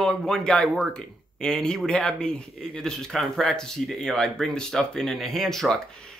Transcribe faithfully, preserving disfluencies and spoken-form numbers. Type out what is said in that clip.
Only one guy working, and he would have me, this was common practice, he'd, you know, I'd bring the stuff in in a hand truck.